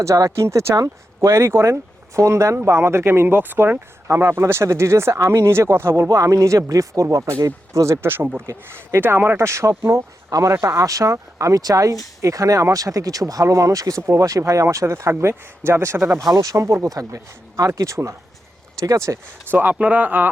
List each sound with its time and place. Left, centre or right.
0.0 s speech: right
0.8 s speech: right
6.1 s speech: right
8.0 s speech: right
8.4 s speech: right
9.0 s speech: right
14.1 s speech: right
15.2 s speech: right
19.5 s speech: right